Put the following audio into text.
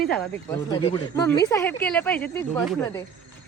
जावा big boss मध्ये. Mummy साहेब केले पाहिजेत बिग बॉस मध्ये.